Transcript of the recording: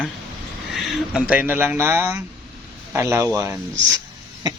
Antay na lang ng allowance.